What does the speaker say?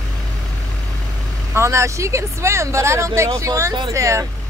Oh no, she can swim, but I don't think she wants to.